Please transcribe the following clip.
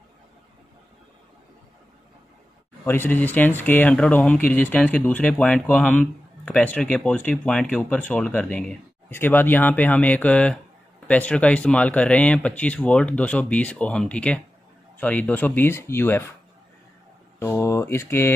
और इस रेजिस्टेंस के 100 ओम की रेजिस्टेंस के दूसरे पॉइंट को हम कैपेसिटर के पॉजिटिव पॉइंट के ऊपर सोल्ड कर देंगे। इसके बाद यहाँ पे हम एक कैपेसिटर का इस्तेमाल कर रहे हैं 25 वोल्ट 220 ओम, ठीक है, सॉरी 220 UF। तो इसके